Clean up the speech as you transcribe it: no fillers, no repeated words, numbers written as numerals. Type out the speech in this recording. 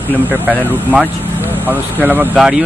Kilometre पैदल route march और उसके अलावा गाड़ियों।